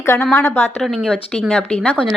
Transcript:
கனமான பாத்திரம் நீங்கள் வச்சிட்டீங்க அப்படின்னா கொஞ்சம்